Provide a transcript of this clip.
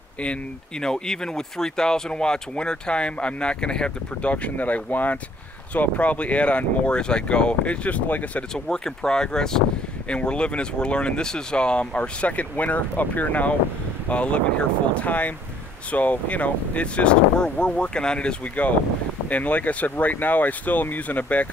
And, you know, even with 3,000 watts wintertime, I'm not going to have the production that I want. So I'll probably add on more as I go. It's just, like I said, it's a work in progress, and we're living as we're learning. This is our second winter up here now, living here full time. So, you know, it's just, we're working on it as we go. And like I said, right now I still am using a backup.